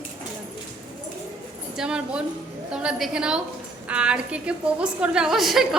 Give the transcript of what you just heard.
এই যে আমার বোন, তোমরা দেখে নাও। আর কে কে প্রপোজ করবে অবশ্যই।